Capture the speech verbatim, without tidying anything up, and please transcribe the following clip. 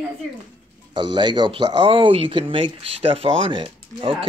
A Lego pla- Oh, you can make stuff on it. Yeah. Okay.